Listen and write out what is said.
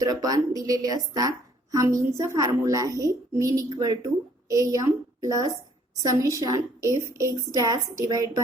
पण दिलेले असतात. हा मीनचा फॉर्म्युला आहे, mean equal to AM plus summation F x dash divide by.